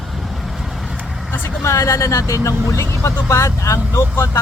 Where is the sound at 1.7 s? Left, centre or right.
Left.